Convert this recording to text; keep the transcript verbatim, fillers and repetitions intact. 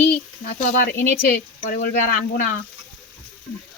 নয়তো আবার এনেছে পরে বলবে আর আনবো না।